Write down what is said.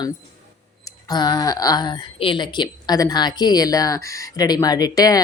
ಏಲಕ್ಕಿ ಅದನ್ನು ಹಾಕಿ ಎಲ್ಲ ರೆಡಿ ಮಾಡಿಟ್ಟೆ.